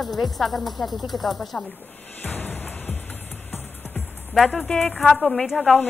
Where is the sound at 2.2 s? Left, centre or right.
Left.